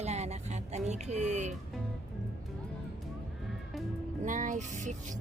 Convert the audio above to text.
ลานะคะ ตอนนี้คือ 9.